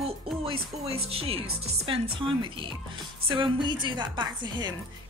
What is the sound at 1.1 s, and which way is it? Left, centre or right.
A woman's voice, centre.